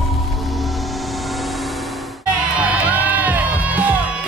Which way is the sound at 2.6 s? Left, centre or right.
Right.